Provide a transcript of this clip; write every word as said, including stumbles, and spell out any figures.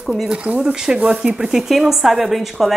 Comigo tudo que chegou aqui, porque quem não sabe, a Brand Collection